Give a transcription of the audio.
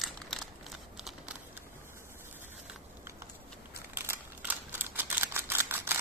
(no speech)